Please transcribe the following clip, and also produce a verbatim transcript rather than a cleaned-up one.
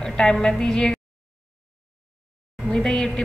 Time मत दीजिएगा। उम्मीद है ये टिप।